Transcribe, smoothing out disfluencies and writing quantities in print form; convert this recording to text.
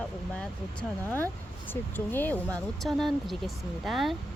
55,000원, 7종에 55,000원 드리겠습니다.